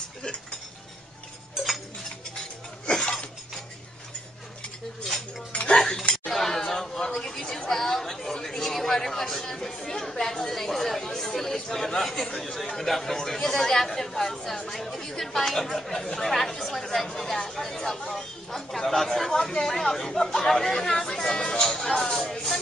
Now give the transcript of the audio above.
Like if you do well, they give you harder questions. Yeah, the adaptive part. So if you can find practice ones that do that, that's helpful.